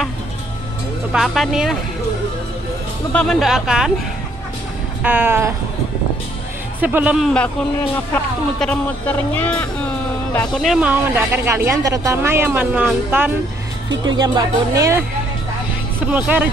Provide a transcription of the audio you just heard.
Lupa apa nih? Lupa mendoakan. Sebelum Mbak Kunil ngevlog muter-muternya, Mbak Kunil mau mendoakan kalian, terutama yang menonton videonya Mbak Kunil, semoga.